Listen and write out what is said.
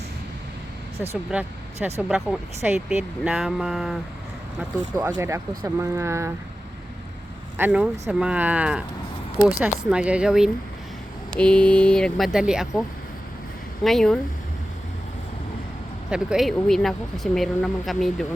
Sa sobra kong excited na matuto agad ako sa mga kusas na gagawin, eh nagmadali ako. Ngayon, sabi ko, eh uwi na ako kasi mayroon naman kami doon.